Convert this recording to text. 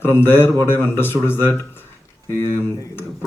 From there, what I understood is that.